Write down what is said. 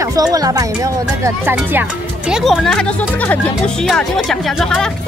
想说问老板有没有那个蘸酱，结果呢，他就说这个很甜，不需要。结果讲讲说好了。